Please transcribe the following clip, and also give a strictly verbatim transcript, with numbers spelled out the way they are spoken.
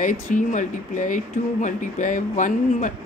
three multiply two multiply one.